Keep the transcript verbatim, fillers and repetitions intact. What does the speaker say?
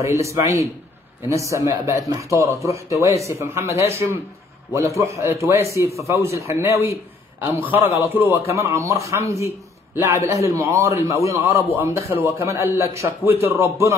فريق الإسماعيلي. الناس بقت محتارة، تروح تواسي في محمد هاشم ولا تروح تواسي في فوزي الحناوي. قام خرج على طول هو كمان عمار حمدي لاعب الأهلي المعار المقاولين العرب، وقام دخل هو كمان قال لك شكوتي لربنا.